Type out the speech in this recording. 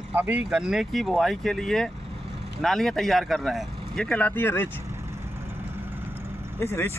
अभी गन्ने की बुआई के लिए नालियाँ तैयार कर रहे हैं। ये कहलाती है रिज। इस रिज।